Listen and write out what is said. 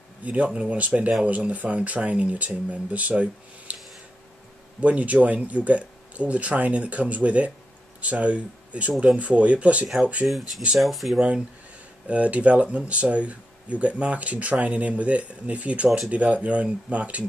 You're not going to want to spend hours on the phone training your team members. So when you join, you'll get all the training that comes with it. So it's all done for you. Plus it helps you yourself for your own development. So you'll get marketing training in with it. And if you try to develop your own marketing